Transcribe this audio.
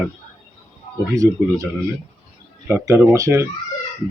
অভিযোগগুলো জানালেন। তার 13 মাসের।